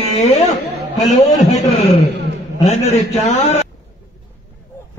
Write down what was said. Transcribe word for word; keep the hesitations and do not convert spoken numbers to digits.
Close hitter, رن دے چار۔